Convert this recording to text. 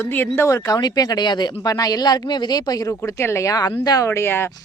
வந்து எந்த ஒரு கவனிப்பே கிடையாது. இப்போ நான் எல்லாருக்குமே விதை பகிர்வு கொடுத்தேன் இல்லையா, அந்த உடைய